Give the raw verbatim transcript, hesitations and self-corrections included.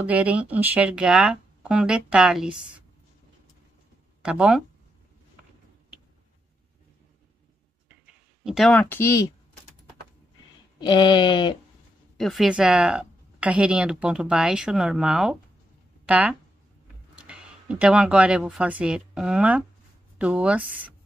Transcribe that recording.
Poderem enxergar com detalhes, tá bom? Então, aqui, é, eu fiz a carreirinha do ponto baixo normal, tá? Então, agora eu vou fazer uma, duas.